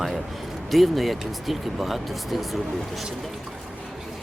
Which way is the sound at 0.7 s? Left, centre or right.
Centre.